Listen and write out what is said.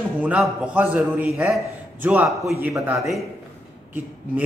होना बहुत ज़रूरी है जो आपको ये बता दे कि।